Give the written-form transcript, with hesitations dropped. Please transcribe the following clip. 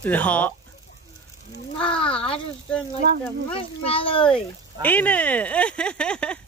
Is it hot? Nah, I just don't like the marshmallow. Ain't it?